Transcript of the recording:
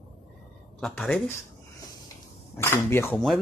Las paredes. Aquí un viejo mueble.